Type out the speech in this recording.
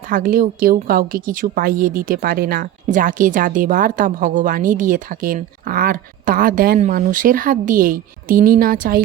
থাকলেও কেউ কাউকে কিছু পাইয়ে দিতে পারে না। যাকে যা দেবার তা ভগবানই দিয়ে থাকেন, আর তা দেন মানুষের হাত দিয়েই। তিনি না চাইলে।